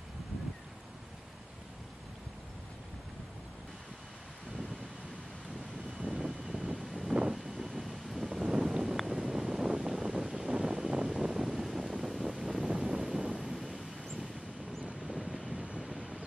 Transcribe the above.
(no speech)